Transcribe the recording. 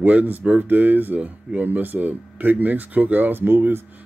Weddings, birthdays, you want to miss picnics, cookouts, movies.